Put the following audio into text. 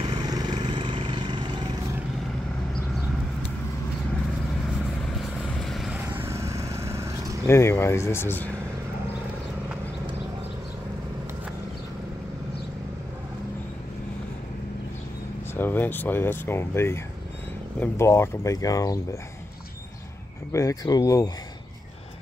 Anyways, this is so eventually that's going to be, the block will be gone, but it'll be a cool little